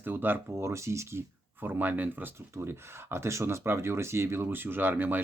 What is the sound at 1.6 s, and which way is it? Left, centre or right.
Speech, right.